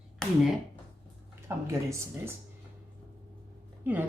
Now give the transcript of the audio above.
Yine tam göresiniz. Yine.